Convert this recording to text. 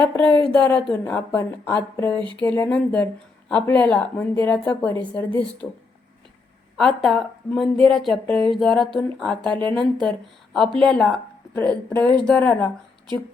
या प्रवेशद्वारातून आपण आत प्रवेश केल्यानंतर आपल्याला मंदिराचा परिसर दिसतो. आता मंदिराच्या प्रवेशद्वारातून आत आल्यानंतर आपल्याला प्रवेशद्वाराला.